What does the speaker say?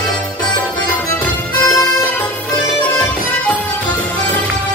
(no speech)